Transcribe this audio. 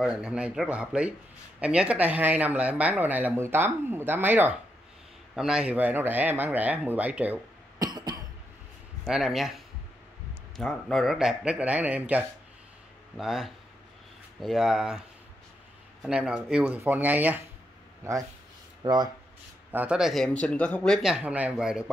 Đôi này hôm nay rất là hợp lý. Em nhớ cách đây 2 năm là em bán đôi này là 18 mấy rồi. Năm nay thì về nó rẻ, em bán rẻ 17 triệu. Đây anh em nha. Đó, đôi rất đẹp, rất là đáng để em chơi. Đấy. Thì anh em nào yêu thì phone ngay nha. Đấy. Rồi. Tới đây thì em xin kết thúc clip nha. Hôm nay em về được.